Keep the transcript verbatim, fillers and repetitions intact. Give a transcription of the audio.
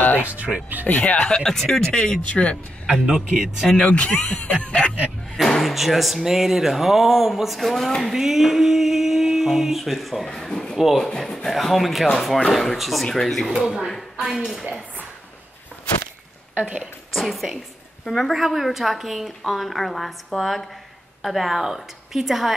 Days trip. Yeah, a two-day trip. And no kids. And no kids. And we just made it home. What's going on, B? Home sweet home. Well, home in California, which is crazy. Hold on, I need this. Okay, two things. Remember how we were talking on our last vlog about Pizza Hut?